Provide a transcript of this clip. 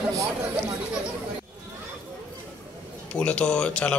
పూలతో చాలా.